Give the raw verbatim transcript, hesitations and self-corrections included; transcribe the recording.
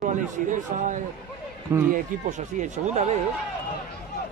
Alexiresa eh, y equipos así. En segunda B, ¿eh?